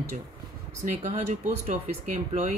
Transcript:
उसने कहा जो पोस्ट ऑफिस के एम्प्लॉय।